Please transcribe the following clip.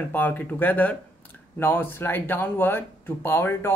And power key together. Now slide downward to power it